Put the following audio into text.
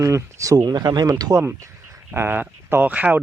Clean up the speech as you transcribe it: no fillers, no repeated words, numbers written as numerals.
สูงนะครับ ให้มันท่วม ตอข้าว